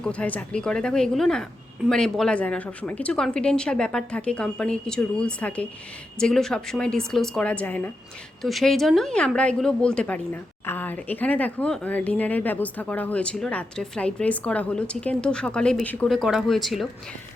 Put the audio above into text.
কোথায় চাকরি করে। দেখো এগুলো না মানে বলা যায় না সবসময়, কিছু কনফিডেন্সিয়াল ব্যাপার থাকে, কোম্পানির কিছু রুলস থাকে যেগুলো সবসময় ডিসক্লোজ করা যায় না, তো সেই জন্যই আমরা এগুলো বলতে পারি না। আর এখানে দেখো ডিনারের ব্যবস্থা করা হয়েছিল, রাত্রে ফ্রাইড রাইস করা হলো, চিকেন তো সকালে বেশি করে করা হয়েছিল।